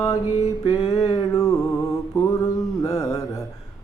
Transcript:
ಪೇಳು Purandara.